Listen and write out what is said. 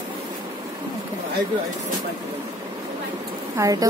আর এটা।